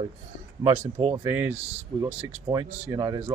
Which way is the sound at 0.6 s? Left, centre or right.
Right.